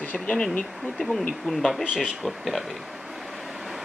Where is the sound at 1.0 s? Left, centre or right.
Centre.